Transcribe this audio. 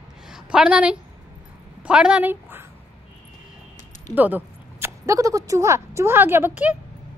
फाड़ना नहीं, फाड़ना नहीं। दो दो, देखो देखो, चूहा चूहा आ गया बक्की।